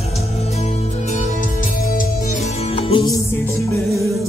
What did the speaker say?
O sentimento.